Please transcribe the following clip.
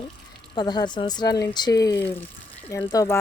16 సంవత్సరాల నుంచి ఎంతో బాగా.